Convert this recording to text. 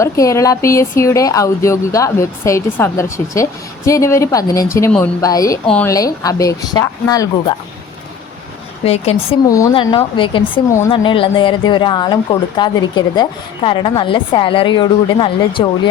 കേരള PSCയുടെ ഔദ്യോഗിക വെബ്സൈറ്റ് സന്ദർശിച്ച് ജനുവരി 15-ന് മുൻപായി ഓൺലൈൻ അപേക്ഷ നൽകുക. വേക്കൻസി മൂന്നെണ്ണം ഉള്ളെന്ന് കരുതി ഒരാളും കൊടുക്കാതിരിക്കരുത്. കാരണം നല്ല സാലറിയോടുകൂടി നല്ല ജോലി.